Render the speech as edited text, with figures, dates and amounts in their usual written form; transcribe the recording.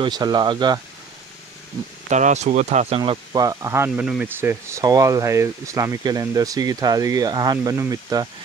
ꯂꯣꯏꯁꯤꯜꯂꯛꯑꯒ 10ꯁꯨꯕ ꯊꯥ ꯆꯪꯂꯛꯄ ꯑꯍꯥꯟꯕ ꯅꯨꯃꯤꯠꯁꯦ ꯁꯋꯥꯜ ꯍꯥꯏꯌꯦ ꯏꯁꯂꯥꯃꯤꯛ ꯀꯦꯂꯦꯟꯗꯔ꯫ ꯁꯤꯒꯤ ꯊꯥꯁꯤꯒꯤ ꯑꯍꯥꯟꯕ ꯅꯨꯃꯤꯠꯇ꯫